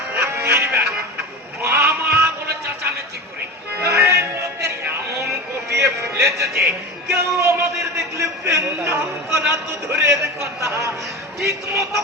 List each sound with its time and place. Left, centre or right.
0.1 s music: right
3.8 s music: right
7.9 s a man's voice: right